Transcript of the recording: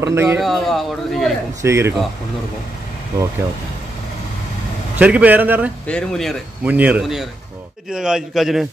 ഉണ്ടെങ്കിൽ ഓർഡർ സ്വീകരിക്കും. സ്വീകരിക്കും. കൊണ്ടു കൊടുക്കും. Okay okay. ശരിക്കും പേരെന്താ പറഞ്ഞേ? പേര് മുനീർ. മുനീർ. മുനീർ. കാജിന്?